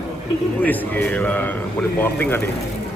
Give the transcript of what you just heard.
Wih, gila. Mau diporting nggak nih?